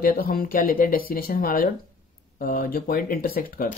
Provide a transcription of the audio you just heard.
तो हम क्या लेते हैं, डेस्टिनेशन हमारा जो पॉइंट इंटरसेक्ट करता।